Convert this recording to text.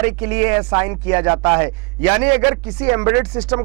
के लिए असाइन किया जाता है। यानी अगर किसी एम्बेडेड सिस्टम।